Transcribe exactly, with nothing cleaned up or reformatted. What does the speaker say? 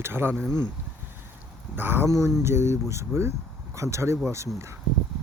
자라는 나문재의 모습을 관찰해 보았습니다.